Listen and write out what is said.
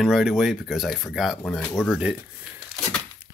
Right away because I forgot when I ordered it.